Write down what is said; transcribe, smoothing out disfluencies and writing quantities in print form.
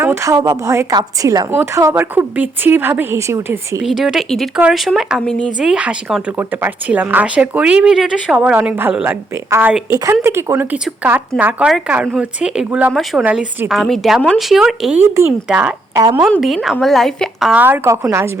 কোথাও বা ভয়ে কাঁপছিলাম, কোথাও আবার খুব বিচ্ছিরি ভাবে হেসে উঠেছি। ভিডিওটা এডিট করার সময় আমি নিজেই হাসি কন্ট্রোল করতে পারছিলাম না। আশা করি ভিডিওটা সবার অনেক ভালো লাগবে। আর এখান থেকে কোনো কিছু কাট না করার কারণ হচ্ছে এগুলো আমার সোনালি স্মৃতি। আমি ডেমন শিওর এই দিনটা এমন দিন আমার লাইফে আর কখন আসবে।